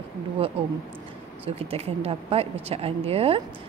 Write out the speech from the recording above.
2 ohm. So kita akan dapat bacaan dia.